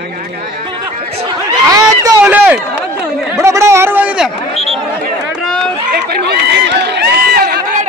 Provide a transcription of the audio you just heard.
ಬಿಡ ಬಿಡ, ಹೊರಗೋಗಿದೆ.